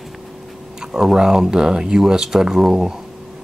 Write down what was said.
Around the U.S. federal.